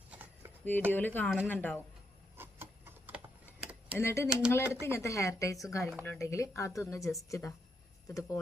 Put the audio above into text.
വീഡിയോയിൽ കാണുന്നുണ്ടാവും. എന്നിട്ട് നിങ്ങളടുത്ത് ഇങ്ങനത്തെ ഹെയർ ടൈസും കാര്യങ്ങളും ഉണ്ടെങ്കിൽ അതൊന്ന് ജസ്റ്റ് ഇതാ ഇതുപോലെ.